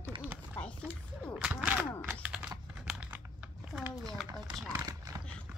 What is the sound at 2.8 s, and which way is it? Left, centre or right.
Typing, centre.